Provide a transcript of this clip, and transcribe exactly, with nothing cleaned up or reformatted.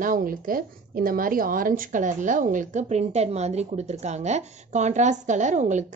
உங்களுக்கு இந்த மாதிரி ஆரஞ்சு கலரில் உங்களுக்கு பிரிண்டட் மாதிரி கொடுத்துருக்காங்க. கான்ட்ராஸ்ட் கலர் உங்களுக்கு.